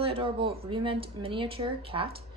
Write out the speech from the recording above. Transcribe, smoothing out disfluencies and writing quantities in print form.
Adorable Re-ment miniature cat.